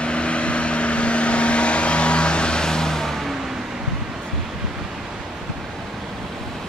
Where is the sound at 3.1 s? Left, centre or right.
Centre.